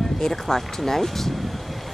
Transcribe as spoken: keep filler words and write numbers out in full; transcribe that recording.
eight o'clock tonight.